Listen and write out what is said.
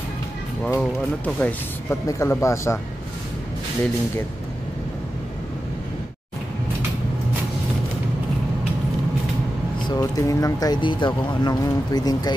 Wow, ano to guys? Ba't may kalabasa? Lilinggit. So tingin lang tayo dito kung anong pwedeng kainin.